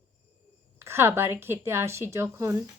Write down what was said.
খাবার খেতে আসি যখন।